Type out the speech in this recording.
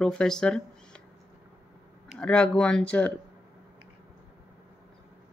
Professor Raghavachari.